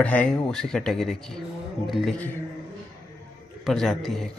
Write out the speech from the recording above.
है उसी कैटेगरी की बिल्ली की प्रजाति है।